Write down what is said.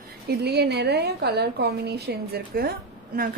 இதுலேயே நிறைய colour combinations இருக்குது. நான்